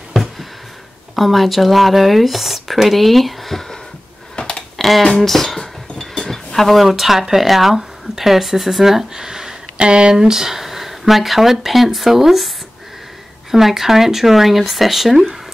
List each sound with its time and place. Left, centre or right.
0.1 s a sound: centre
1.1 s speech: centre
4.4 s tick: left
4.7 s a sound: centre
5.2 s speech: centre
13.5 s speech: centre